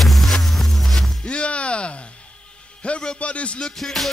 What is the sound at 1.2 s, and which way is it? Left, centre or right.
Music, left.